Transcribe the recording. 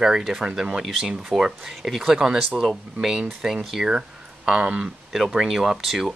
Very different than what you've seen before. If you click on this little main thing here, it'll bring you up to